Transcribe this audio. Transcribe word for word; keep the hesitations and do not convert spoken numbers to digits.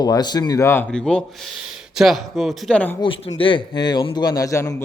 왔습니다. 그리고 자, 그 투자는 하고 싶은데 예, 엄두가 나지 않은 분.